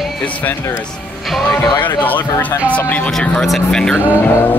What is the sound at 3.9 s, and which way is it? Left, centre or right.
Speech, right.